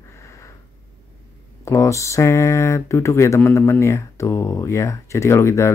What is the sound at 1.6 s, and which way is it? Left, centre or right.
Speech, left.